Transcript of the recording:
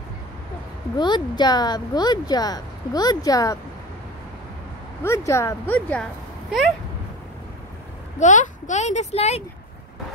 Good job, good job, good job. Good job, good job. Okay? Go in the slide.